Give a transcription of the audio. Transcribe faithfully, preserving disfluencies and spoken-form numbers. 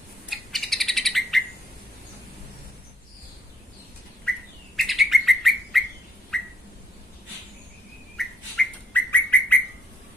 (no speech)